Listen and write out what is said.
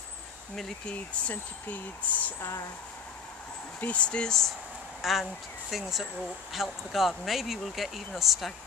Millipedes, centipedes, beasties, and things that will help the garden. Maybe we'll get even a stag